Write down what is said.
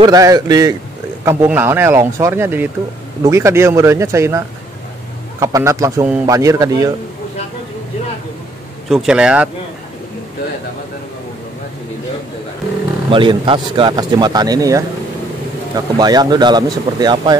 Di kampung naon ya longsornya di itu dugi ka dieu meureunnya caina kapenat langsung banjir ka dieu. Curug Cileat. Melintas ke atas jembatan ini ya. Nggak kebayang tuh dalamnya seperti apa ya.